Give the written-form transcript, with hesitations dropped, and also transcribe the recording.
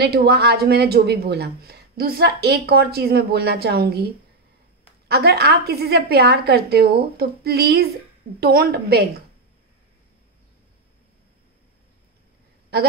हुआ आज मैंने जो भी बोला। दूसरा एक और चीज़ मैं बोलना चाहूँगी, अगर आप किसी से प्यार करते हो तो please don't beg. अगर